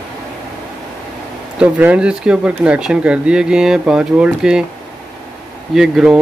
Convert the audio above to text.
तो फ्रेंड्स, इसके ऊपर कनेक्शन कर दिए गए हैं 5 वोल्ट के। ये ग्राउंड।